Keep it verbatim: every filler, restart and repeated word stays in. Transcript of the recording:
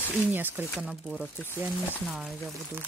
И несколько наборов. То есть я не знаю, я буду.